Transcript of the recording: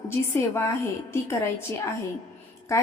जी सेवा आहे ती करायची आहे. काय?